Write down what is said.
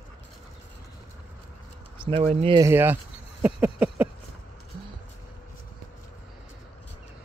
It's nowhere near here.